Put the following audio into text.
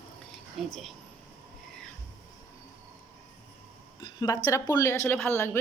এই যে বাচ্চারা পড়লে আসলে ভালো লাগবে।